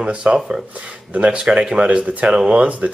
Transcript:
The software. The next card that came out is the 1001s. The